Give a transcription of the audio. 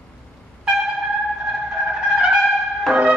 (no speech)